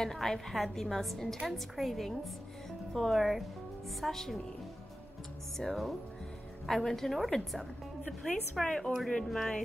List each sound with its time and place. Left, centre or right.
0.0 s a woman's voice: centre
5.6 s a woman's voice: centre
8.6 s a woman's voice: centre
9.2 s a woman's voice: centre